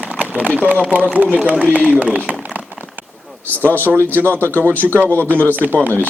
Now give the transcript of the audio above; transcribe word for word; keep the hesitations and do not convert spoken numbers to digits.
Капітана Параховника Андрія Ігоровича. Старшого лейтенанта Ковальчука Володимира Степановича.